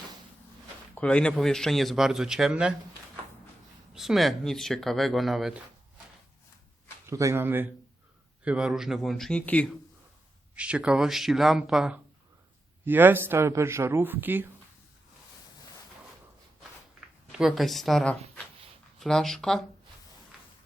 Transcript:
Kolejne pomieszczenie jest bardzo ciemne. W sumie nic ciekawego nawet. Tutaj mamy chyba różne włączniki. Z ciekawości lampa jest, ale bez żarówki. Tu jakaś stara flaszka.